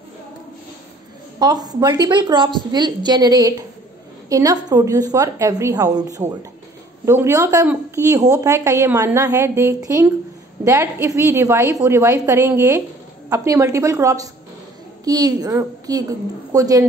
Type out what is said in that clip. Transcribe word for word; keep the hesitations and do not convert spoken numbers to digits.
Of multiple crops will generate enough produce for every household. डोंगरियों का की hope है, का ये मानना है, they think that if we revive, वो रिवाइव करेंगे अपनी मल्टीपल क्रॉप्स की की को।